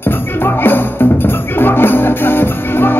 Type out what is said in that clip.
(no speech)